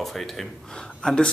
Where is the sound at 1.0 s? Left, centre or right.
Centre.